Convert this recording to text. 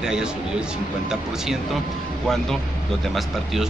Haya subido el 50% cuando los demás partidos.